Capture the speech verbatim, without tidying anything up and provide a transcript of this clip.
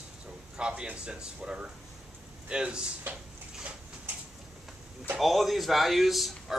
So copy instance, whatever, is all of these values are.